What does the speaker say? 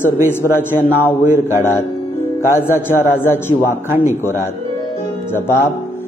सर्वेस्पराचें नांव वयर काडात, काळजाच्या राजाची वाखाणणी करात. जबाब.